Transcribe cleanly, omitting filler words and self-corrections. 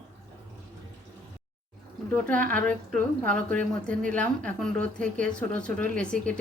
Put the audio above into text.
ডোটা আরও একটু ভালো করে মথে নিলাম। এখন ডো থেকে ছোট ছোট লেচি কেটে।